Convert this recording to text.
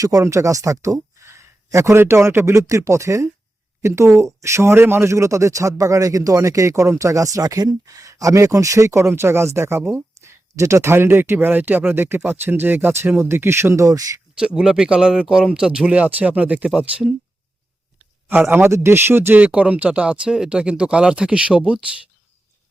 করমচা গাছ থাকতো। এখন এটা অনেকটা বিলুপ্তির পথে, কিন্তু শহরের মানুষগুলো তাদের ছাদ বাগানে কিন্তু অনেকে এই করমচা গাছ রাখেন। আমি এখন সেই করমচা গাছ দেখাবো, যেটা থাইল্যান্ডের একটি ভ্যারাইটি। আপনারা দেখতে পাচ্ছেন যে গাছের মধ্যে কি সুন্দর গোলাপি কালারের করমচা ঝুলে আছে, আপনারা দেখতে পাচ্ছেন। আর আমাদের দেশীয় যে করমচাটা আছে, এটা কিন্তু কালার থাকে সবুজ।